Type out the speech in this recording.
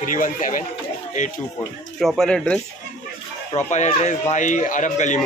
317824। Proper address? Proper address भाई अरब गली।